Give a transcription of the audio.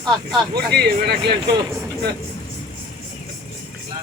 মুরগি এটা।